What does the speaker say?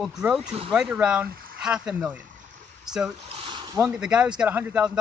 Will grow to right around 500,000. So the guy who's got $100,000.